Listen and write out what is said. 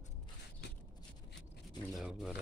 Dogoggora.